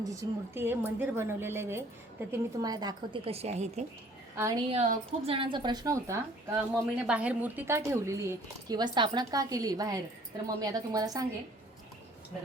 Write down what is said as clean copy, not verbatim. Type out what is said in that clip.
हनुमानजीची मूर्ती आहे, मंदिर बनवलेलं आहे, तर ते मी तुम्हाला दाखवते कशी आहे ते. आणि खूप जणांचा प्रश्न होता का मम्मीने बाहेर मूर्ती का ठेवलेली आहे किंवा स्थापना का केली बाहेर, तर मम्मी आता तुम्हाला सांगेल.